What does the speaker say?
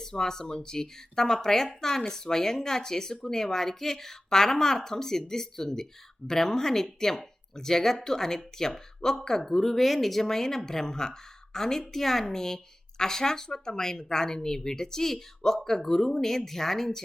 విశ్వాసముంచి తమ ప్రయత్నాన్ని స్వయంగా చేసుకునే వారికే పరమార్థం సిద్ధిస్తుంది. బ్రహ్మ నిత్యం, జగత్తు అనిత్యం. ఒక్క గురువే నిజమైన బ్రహ్మ. అనిత్యాన్ని, అశాశ్వతమైన దానిని విడిచి ఒక్క గురువునే ధ్యానించాలి.